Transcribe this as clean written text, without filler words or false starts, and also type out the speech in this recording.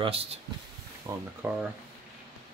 Rust on the car.